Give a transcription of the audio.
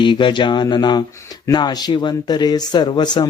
गजानना. नाशिवंत रे सर्व.